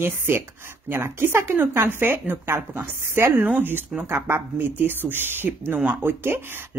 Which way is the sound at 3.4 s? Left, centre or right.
Right.